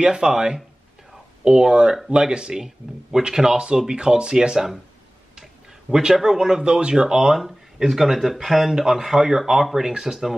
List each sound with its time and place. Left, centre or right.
0.1 s speech: right
5.4 s a sound: right
6.2 s speech: centre
6.6 s speech: right
7.3 s speech: centre